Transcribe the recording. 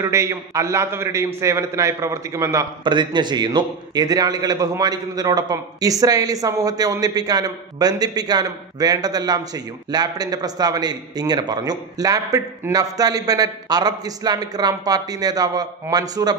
രുടെയും അല്ലാത്തവരുടെയും സേവനത്തിനായി പ്രവർത്തിക്കുമെന്ന് പ്രതിജ്ഞ ചെയ്യുന്നു. എതിരാളികളെ ബഹുമാനിക്കുന്നതിനോടൊപ്പം ഇസ്രായേലി സമൂഹത്തെ ഒന്നിപ്പിക്കാനും ബന്ധിപ്പിക്കാനും വേണ്ടതെല്ലാം ചെയ്യും. ലാപ്പിഡിന്റെ പ്രസ്താവനയിൽ ഇങ്ങനെ പറഞ്ഞു. Lapid, Naftali Bennett, Arab Islamic Ra'am party നേതാവ് മൻസൂർ.